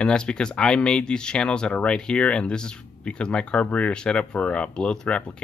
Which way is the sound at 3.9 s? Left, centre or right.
Left.